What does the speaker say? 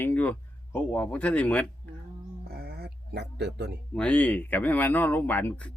อยู่ เขาออกบ่ทันได้หมด ป๊าด หนักเติบตัวนี้ ไม่ ก็แม่นว่านอนโรงพยาบาล